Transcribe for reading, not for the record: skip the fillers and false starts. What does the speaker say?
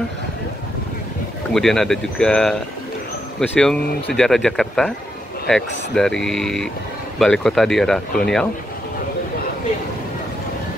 Kemudian ada juga Museum Sejarah Jakarta, ex dari Balai Kota di era kolonial.